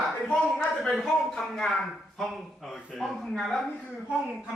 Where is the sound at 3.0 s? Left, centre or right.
Centre.